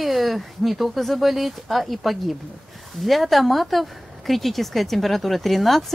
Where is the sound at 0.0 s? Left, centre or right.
Centre.